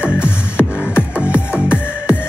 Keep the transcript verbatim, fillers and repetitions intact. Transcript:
(no speech)